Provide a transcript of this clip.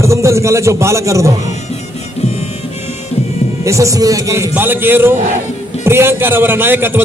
ಪ್ರಥಮ ದರ್ಜೆ ಕಾಲೇಜು ಬಾಲಕರದು ಯಶಸ್ವಿಯಾಗಿ ಬಾಲಕಿಯರು ಪ್ರಿಯಾಂಕರವರ ನಾಯಕತ್ವ.